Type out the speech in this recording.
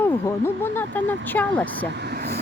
Ну, вона та навчалася.